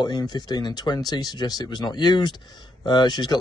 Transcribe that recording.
14, 15 and 20 suggests it was not used. She's got